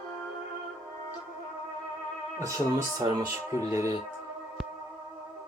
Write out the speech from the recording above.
Açılmış sarmaşık gülleri.